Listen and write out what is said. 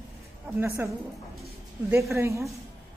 अपना सब देख रही हैं।